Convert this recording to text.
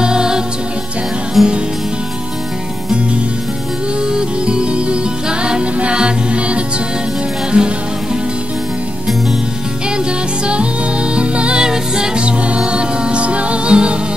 Love to get down. Ooh, climbed the mountain and I turned around, and I saw my reflection in the snow.